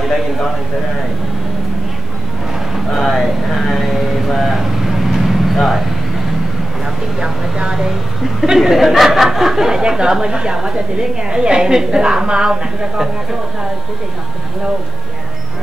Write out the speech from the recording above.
Đang nhìn con này sẽ đây. Rồi, 2, 3. Rồi. Lọc chiếc vòng ra cho đi. Cái này cha cợ mình chiếc vòng cho chị biết nha. Cái gì? Lộn không? Tặng cho con cái ô thơ của chị Ngọc tặng luôn.